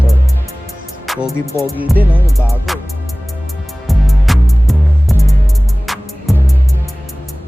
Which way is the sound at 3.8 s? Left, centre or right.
Centre.